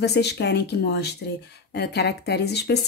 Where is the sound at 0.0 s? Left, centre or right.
Left.